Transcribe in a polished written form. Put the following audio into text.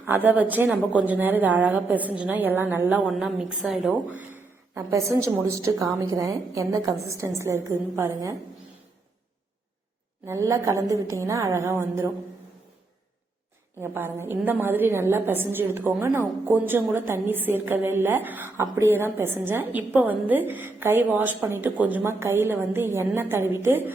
அதை வச்சே நம்ம கொஞ்ச நேரம் இதை அழகாக பிசைஞ்சுனா எல்லாம் நல்லா ஒன்றா மிக்ஸ் ஆகிடும். நான் பிசைஞ்சு முடிச்சுட்டு காமிக்கிறேன் எந்த கன்சிஸ்டன்சியில் இருக்குதுன்னு பாருங்கள். நல்லா கலந்து விட்டிங்கன்னா அழகாக வந்துடும். இங்கே பாருங்கள், இந்த மாதிரி நல்லா பிசைஞ்சு எடுத்துக்கோங்க. நான் கொஞ்சம் கூட தண்ணி சேர்க்கவே இல்லை, அப்படியே தான் பிசைஞ்சேன். இப்போ வந்து கை வாஷ் பண்ணிவிட்டு கொஞ்சமாக கையில் வந்து எண்ணெய் தடவிட்டு.